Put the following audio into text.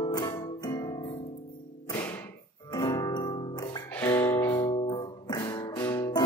(no speech)